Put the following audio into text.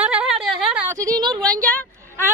Añára héçe, héçe así de íno Ruáingga,